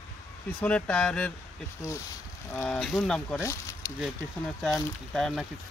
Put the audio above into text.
পিছনের টায়ারের একটু দুর্নাম করে যে পিছনের টায়ার নাকি।